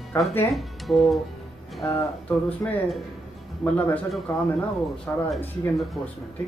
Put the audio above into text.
करते हैं वो। तो उसमें मतलब ऐसा जो काम है ना वो सारा इसी के अंदर कोर्स में, ठीक।